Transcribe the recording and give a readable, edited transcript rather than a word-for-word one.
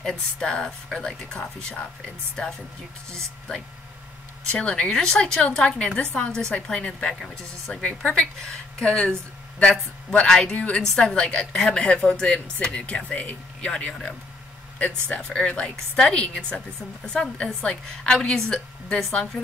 and stuff, or like a coffee shop and stuff, and you're just like chilling, or you're just like chilling, talking, and this song's just like playing in the background, which is just like very perfect because that's what I do and stuff. Like I have my headphones in, I'm sitting in a cafe, yada yada and stuff, or like studying and stuff. It's a song, it's like I would use this song for